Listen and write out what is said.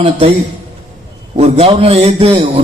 ஒரு கவர்னரை எதிர்த்து ஒரு